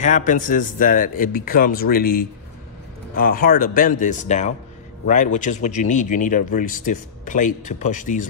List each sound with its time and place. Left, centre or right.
0.0 s speech: left